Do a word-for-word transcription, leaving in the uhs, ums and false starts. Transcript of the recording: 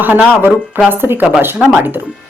ಅವರು ಪ್ರಾಸ್ತಾವಿಕ ಭಾಷಣ ಮಾಡಿದರು.